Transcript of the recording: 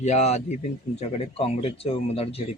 याआधी पण तुमच्याकडे काँग्रेसचे उमेदवार झेडपी.